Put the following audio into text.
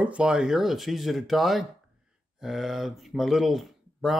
Fly here that's easy to tie. It's my little brown.